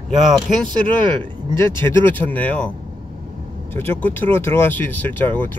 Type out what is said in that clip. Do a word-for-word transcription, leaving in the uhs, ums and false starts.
야, 펜스를 이제 제대로 쳤네요. 저쪽 끝으로 들어갈 수 있을 줄 알고.